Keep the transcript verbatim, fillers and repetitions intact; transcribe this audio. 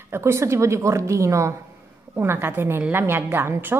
Questo tipo di cordino, una catenella, mi aggancio.